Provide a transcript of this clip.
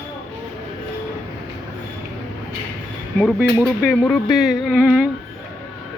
মুরব্বি মুরব্বি মুরব্বি।